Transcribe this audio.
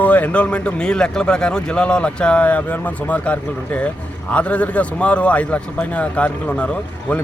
Enrolment మీ లెక్కల ప్రకారం జిల్లాలో 1,50,000 మంది సుమారు కార్మికులు ఉంటే ఆథరైజ్డ్గా సుమారు 5 లక్షల పైన కార్మికులు ఉన్నారు. ఓన్లీ.